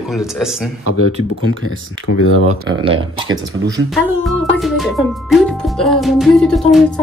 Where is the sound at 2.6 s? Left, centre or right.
Centre.